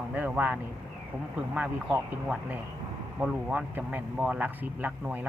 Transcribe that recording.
เด้อว่านี่ผมเพิ่งมาวิเคราะห์เป็นงวดแรกบ่รู้ว่าจะแม่นบ่หลักสิบหลักหน่วย